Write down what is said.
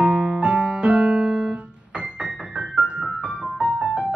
(no speech)